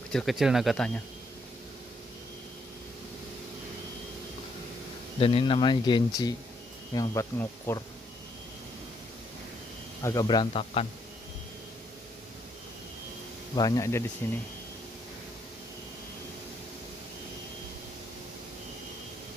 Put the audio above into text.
Kecil-kecil nagatanya. Dan ini namanya genji yang buat ngukur. Agak berantakan. Banyak dia di sini.